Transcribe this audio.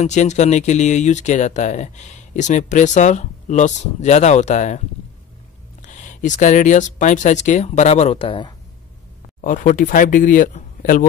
Change करने के लिए यूज किया जाता है। इसमें प्रेशर लॉस ज़्यादा होता है। इसका radius pipe size के बराबर होता है और 45 डिग्री एल्बो।